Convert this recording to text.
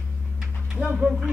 Abbiamo concluso.